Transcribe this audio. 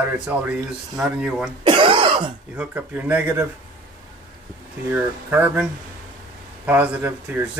It's already used, not a new one. You hook up your negative to your carbon, positive to your